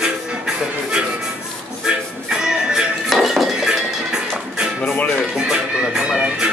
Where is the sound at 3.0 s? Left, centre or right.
Centre.